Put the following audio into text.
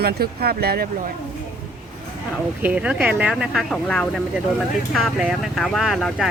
บันทึกภาพแล้วเรียบร้อย โอเค ถ้าสแกนแล้วนะคะของเราเนี่ยมันจะโดนบันทึกภาพแล้วนะคะ ว่าเราจ่าย